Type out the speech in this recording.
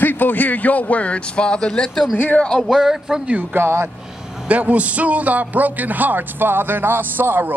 People hear your words, Father. Let them hear a word from you, God, that will soothe our broken hearts, Father, and our sorrow.